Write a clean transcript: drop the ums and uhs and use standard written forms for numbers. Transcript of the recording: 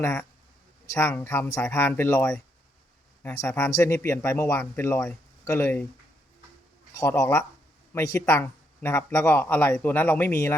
นะฮะ ช่างทำสายพานเป็นรอย นะสายพานเส้นที่เปลี่ยนไปเมื่อวานเป็นรอย ก็เลย ถอดออกละไม่คิดตังค์นะครับ แล้วก็อะไหล่ตัวนั้นเราไม่มีแล้ว